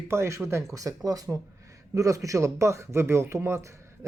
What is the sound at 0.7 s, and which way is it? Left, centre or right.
Speech, right.